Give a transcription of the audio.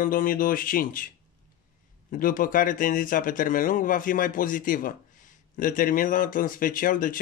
În 2025, după care tendința pe termen lung va fi mai pozitivă, determinată în special de